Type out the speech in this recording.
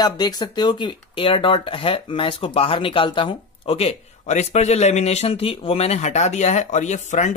आप देख सकते हो कि एयर डॉट है, मैं इसको बाहर निकालता हूं। ओके, और इस पर जो लेमिनेशन थी वो मैंने हटा दिया है और ये फ्रंट